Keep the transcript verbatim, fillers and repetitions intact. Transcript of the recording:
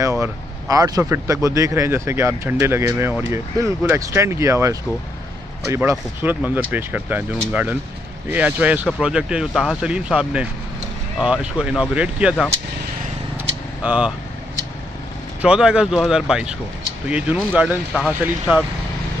और आठ सौ फीट तक वो देख रहे हैं, जैसे कि आप झंडे लगे हुए हैं और ये बिल्कुल एक्सटेंड किया हुआ है इसको और ये बड़ा खूबसूरत मंज़र पेश करता है जुनून गार्डन। ये H Y S का प्रोजेक्ट है जो ताहा सलीम साहब ने आ, इसको इनाग्रेट किया था चौदह अगस्त दो हज़ार बाईस को। तो ये जुनून गार्डन ताहा सलीम साहब।